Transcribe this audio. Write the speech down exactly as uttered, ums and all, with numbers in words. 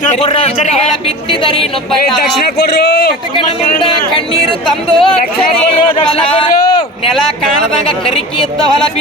ಹೊಲ ಬಿತ್ತಿದರೇನು ಫಲ? ದಕ್ಷಿಣ ಕೊಡ್ರು. ಕಟಕನ ಮುಂದ ಕಣ್ಣೀರು ತಂದು ದಕ್ಷಿಣ ಕೊಡ್ರು, ದಕ್ಷಿಣ ಕೊಡ್ರು. ನೆಲ ಕಾಣದಂಗ ಕರಿಕಿ ಇದ್ದ ಹೊಲ.